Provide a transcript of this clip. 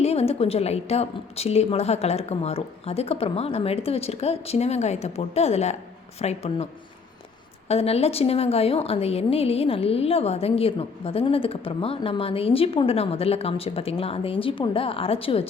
வந்து கொஞ்சம் லைட்டாக சில்லி மிளகா கலருக்கு மாறும். அதுக்கப்புறமா நம்ம எடுத்து வச்சுருக்க சின்ன வெங்காயத்தை போட்டு அதில் ஃப்ரை பண்ணணும். அது நல்லா சின்ன வெங்காயம் அந்த எண்ணெயிலேயே நல்லா வதங்கிடணும். வதங்கினதுக்கப்புறமா நம்ம அந்த இஞ்சி பூண்டு நான் முதல்ல காமிச்சேன் பார்த்தீங்களா, அந்த இஞ்சி பூண்டை அரைச்சி வச்சு.